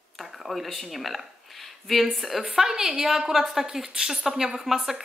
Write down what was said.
Tak, o ile się nie mylę. Więc fajnie, ja akurat takich trzystopniowych masek